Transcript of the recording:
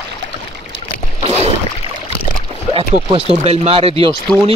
Ecco questo bel mare di Ostuni.